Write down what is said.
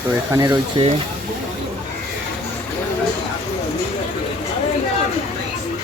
তো এখানে রয়েছে।